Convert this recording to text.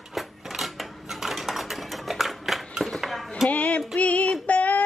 Happy